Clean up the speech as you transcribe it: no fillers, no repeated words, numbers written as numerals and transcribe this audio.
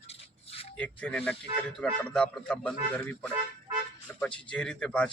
એક થઈને નક્કી કર્યું હતું કે આ કડદા પ્રથા બંધ કરવી પડે. અને પછી જે રીતે ભાજપ